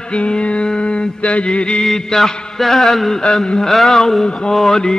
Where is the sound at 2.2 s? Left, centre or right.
Centre.